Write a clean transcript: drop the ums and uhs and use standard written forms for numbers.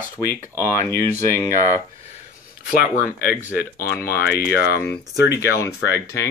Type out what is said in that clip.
Last week on using Flatworm Exit on my 30-gallon frag tank.